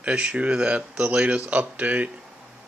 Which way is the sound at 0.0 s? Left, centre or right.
Right.